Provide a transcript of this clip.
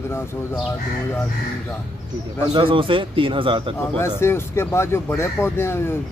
1500, 1000, 2000, 3000। ठीक है, 1500 से 3000 तक का पौधा। वैसे उसके बाद जो बड़े पौधे हैं।